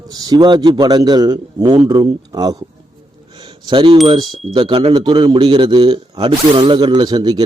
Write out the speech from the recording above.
சிவாஜி படங்கள் மூன்றும் ஆகும். சரி வியூவர்ஸ், இந்த கண்டனத்துடன் முடிகிறது. அடுத்து ஒரு நல்ல கண்டனை சந்திக்கிறேன்.